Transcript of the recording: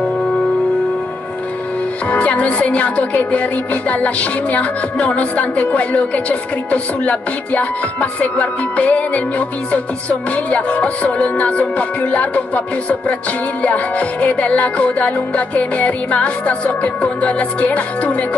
Ti hanno insegnato che derivi dalla scimmia, nonostante quello che c'è scritto sulla Bibbia. Ma se guardi bene il mio viso ti somiglia, ho solo il naso un po' più largo, un po' più sopracciglia, ed è la coda lunga che mi è rimasta. So che in fondo alla schiena tu ne